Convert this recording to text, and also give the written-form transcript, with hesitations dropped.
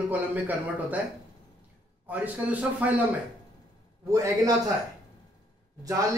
Column में convert होता है। और इसका जो सब फाइलम है वो एग्नाथा है। जाल।